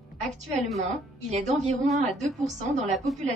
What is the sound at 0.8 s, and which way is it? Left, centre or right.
Speech, right.